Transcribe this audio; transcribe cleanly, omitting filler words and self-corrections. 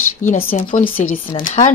Yine Senfoni serisinin her